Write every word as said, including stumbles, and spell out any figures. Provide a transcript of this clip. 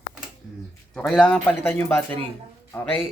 Hmm. So, kailangan palitan yung battery. Okay?